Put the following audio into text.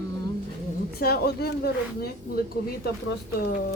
Це один виробник, Млековіта просто.